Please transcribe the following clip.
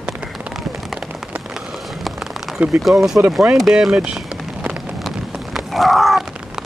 Could be calling for the brain damage.